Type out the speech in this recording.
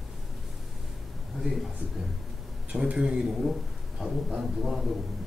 선생님이 봤을 때는 점의 평행이동으로 봐도 나는 무관하다고 봅니다.